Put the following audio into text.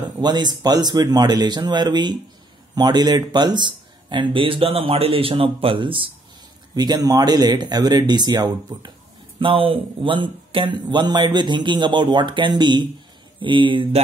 One is pulse width modulation, where we modulate pulse, and based on the modulation of pulse, we can modulate average DC output. Now one might be thinking about what can be the